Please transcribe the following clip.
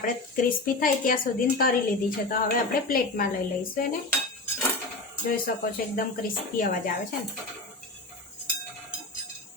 આપણે ક્રિસ્પી થાય ત્યાં સુધી તરી લીધી છે, તો હવે આપણે પ્લેટમાં લઈ લઈશું એને. જોઈ શકો છો, એકદમ ક્રિસ્પી અવાજ આવે છે ને.